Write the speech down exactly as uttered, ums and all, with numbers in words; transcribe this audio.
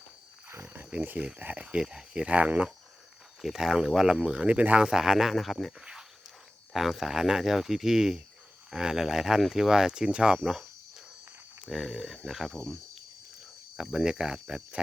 อ่าเป็นเขตเขตเขตทางเนาะ เขตทางหรือว่าลำเหมืองนี่เป็นทางสาธารณะนะครับเนี่ย ทางสาธารณะที่พี่ๆอ่าหลาย ๆ ท่านที่ว่าชื่นชอบเนาะ อ่านะครับผม กับบรรยากาศแบบ